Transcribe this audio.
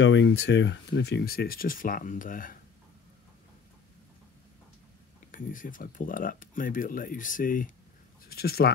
Going to, I don't know if you can see, it's just flattened there. Can you see if I pull that up? Maybe it'll let you see. So it's just flat.